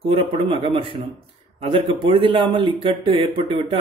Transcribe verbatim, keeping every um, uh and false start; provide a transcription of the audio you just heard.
கூறப்படும் அகமர்ஷனம். அதற்கு பொழுதில்லாமல் இக்கட்டு ஏற்பட்டுவிட்டால்.